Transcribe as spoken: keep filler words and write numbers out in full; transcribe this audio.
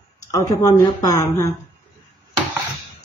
เอาเฉพาะเนื้อปลานะคะ